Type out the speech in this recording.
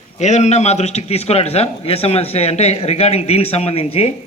ఏదైనా మా దృష్టికి తీసుకురండి సార్. ఏ సమస్య అంటే రిగార్డింగ్ దీనికి సంబంధించి.